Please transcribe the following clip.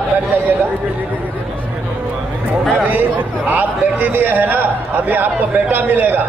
बैठ जाइएगा। अभी आप बेटी दिए है ना, अभी आपको बेटा मिलेगा।